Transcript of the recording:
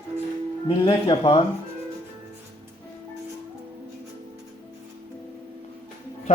Millet yapan.